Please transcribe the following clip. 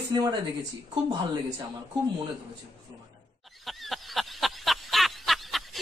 সিনেমাটা দেখেছি, খুব ভালো লেগেছে আমার, খুব মনে ধরেছে সিনেমাটা।